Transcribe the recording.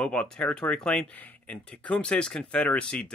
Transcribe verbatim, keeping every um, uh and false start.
Mobile territory claim, and Tecumseh's Confederacy.